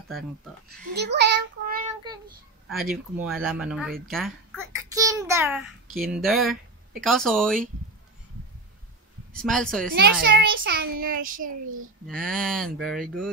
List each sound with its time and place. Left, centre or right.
0.9 s child singing: right
2.7 s speech: centre
4.1 s a sound: centre
6.1 s speech: centre
9.3 s speech: centre
10.2 s a child's voice: right
12.1 s speech: centre